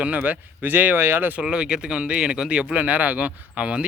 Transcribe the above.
சொன்னவ விஜய் வாயால் சொல்ல வைக்கிறதுக்கு வந்து எனக்கு வந்து எவ்வளோ நேரம் ஆகும், அவன் வந்து.